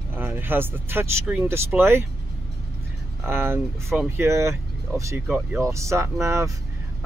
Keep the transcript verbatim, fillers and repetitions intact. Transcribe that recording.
Uh, it has the touchscreen display, and from here obviously you've got your sat nav.